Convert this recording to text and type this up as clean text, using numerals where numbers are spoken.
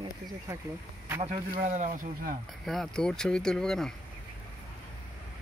কিছু থাকলো। আমার ছবি তুলবে না, আমার ছবি না। হ্যাঁ, তোর ছবি তুলবো কেন?